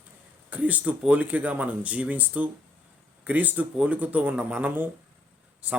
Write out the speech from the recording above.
క్రీస్తు పోలికగా మనం జీవిస్తూ, క్రీస్తు పోలికతో ఉన్న మనము.